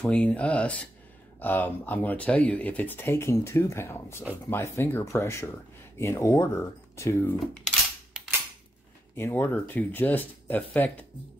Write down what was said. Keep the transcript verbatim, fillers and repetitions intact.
Between us, um, I'm gonna tell you, if it's taking two pounds of my finger pressure in order to in order to just affect